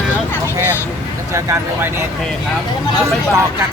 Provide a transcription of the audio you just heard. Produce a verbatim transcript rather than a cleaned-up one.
โอเคจะเจอกันในวัยนี้ โอเคครับ ต่อกัน